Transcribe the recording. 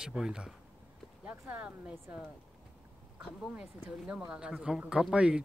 보인다. 약삼에서 관봉에서 저리 넘어가가지고 가빠이.